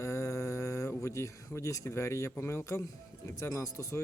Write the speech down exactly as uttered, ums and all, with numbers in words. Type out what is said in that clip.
Е, у воді, водійській двері є помилка. Це нас стосується.